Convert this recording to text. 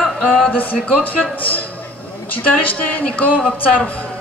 Да се готвят читалище Никола Вапцаров.